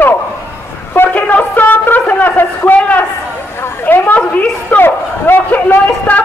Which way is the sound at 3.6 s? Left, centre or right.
Left.